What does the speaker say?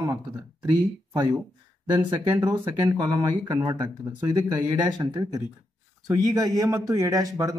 ಆಗ್ತದೆ 3 5. Then second row second column ಆಗಿ convert ಆಗ್ತದೆ. ಸೊ ಇದಕ್ಕೆ ಎ ಡ್ಯಾಶ್ ಅಂತೇಳಿ ಕರೀತಾರೆ. ಸೊ ಈಗ ಎ ಮತ್ತು ಎ ಡ್ಯಾಶ್ ಬರೆದ.